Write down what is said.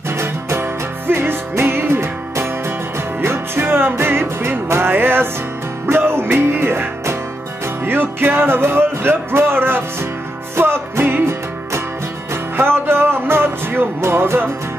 Fist me, you chew deep in my ass. Blow me, you can have all the products. Fuck me, although I'm not your mother.